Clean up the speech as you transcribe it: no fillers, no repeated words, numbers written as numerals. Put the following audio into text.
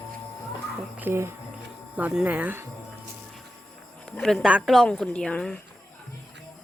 โอเค หลอนหน่อยนะ เป็นตากล้องคนเดียวนะ